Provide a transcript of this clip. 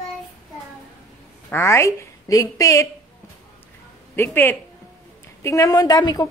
Ay, ligpit. Ligpit. Tingnan mo, ang dami ko.